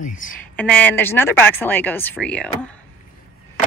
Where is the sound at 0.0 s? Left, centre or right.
Centre.